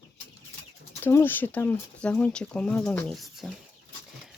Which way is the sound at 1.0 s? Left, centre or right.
Centre.